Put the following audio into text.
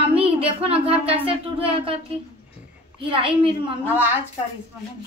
Mummy देखो ना घर कैसे टूट गया करके। फिर आई मेरी मम्मी। आवाज करी।